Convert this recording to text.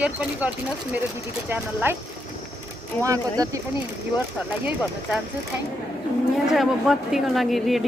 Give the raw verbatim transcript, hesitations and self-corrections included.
Share पनि गरिदिनुहोस् मेरो दिदीको च्यानललाई। उहाँको जति पनि भ्युवर्सहरूलाई यही भन्न चाहन्छु। Thank. यहाँ चाहिँ अब बत्तीको लागि रेडी।